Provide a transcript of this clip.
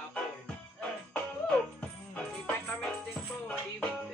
Apple. May vitamins din po, seaweed.